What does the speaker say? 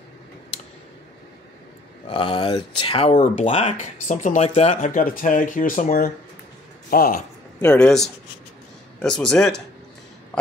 Tower Black, something like that. I've got a tag here somewhere. Ah, there it is. This was it.